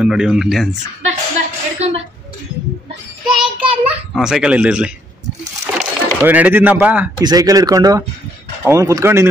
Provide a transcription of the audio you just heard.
ನೋಡಿ ಒಂದು ಡ್ಯಾನ್ಸ್. ಹಾಂ, ಸೈಕಲ್ ಇಲ್ಲಿ ಇರಲಿ. ಓಯ್, ನಡೀತಿದ್ನಪ್ಪ ಈ ಸೈಕಲ್ ಹಿಡ್ಕೊಂಡು ಅವನು ಕುತ್ಕೊಂಡು.